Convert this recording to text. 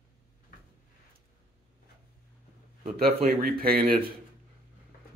So definitely repainted.